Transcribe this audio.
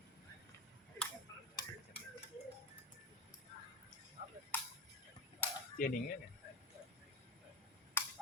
เจียหนิงเนี่ย